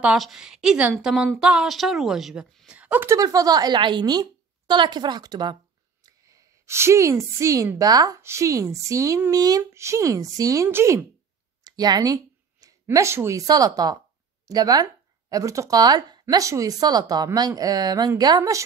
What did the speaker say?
إذا 18 وجبة. اكتب الفضاء العيني، طلع كيف راح اكتبها؟ شين سين باء شين سين ميم شين سين جيم، يعني مشوي سلطة لبن برتقال، مشوي سلطة مانجا، مشوي.